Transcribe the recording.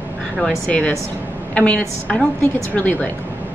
How do I say this? I mean, I don't think it's really like